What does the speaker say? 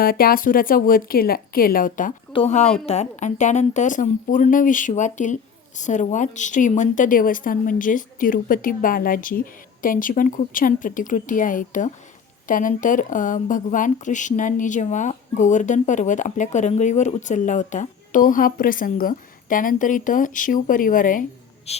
त्या असुराचा वध केला केला होता, तो हा अवतार. आणि त्यानंतर संपूर्ण विश्वातील सर्वात श्रीमंत देवस्थान म्हणजेच तिरुपती बालाजी, त्यांची पण खूप छान प्रतिकृती आहे इथं. त्यानंतर भगवान कृष्णांनी जेव्हा गोवर्धन पर्वत आपल्या करंगळीवर उचलला होता, तो हा प्रसंग. त्यानंतर इथं शिवपरिवार आहे.